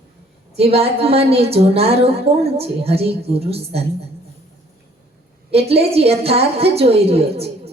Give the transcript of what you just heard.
જીવાત્માને જોનારો કોણ છે? હરિગુરુ સંત. એટલે જ યથાર્થ જોઈ રહ્યો છે.